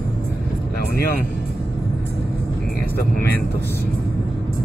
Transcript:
La Unión en estos momentos.